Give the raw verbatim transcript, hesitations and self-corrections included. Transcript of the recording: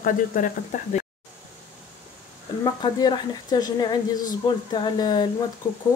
مقادير وطريقه التحضير. المقادير راح نحتاج هنا عندي زوز bols تاع ال noix de coco.